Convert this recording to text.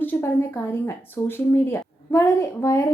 പറഞ്ഞ കാര്യങ്ങൾ social media വളരെ വൈറൽ.